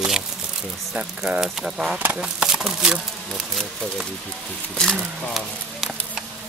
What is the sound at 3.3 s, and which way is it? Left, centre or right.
Speech, centre.